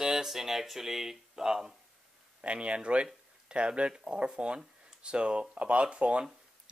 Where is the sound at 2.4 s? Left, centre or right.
Right.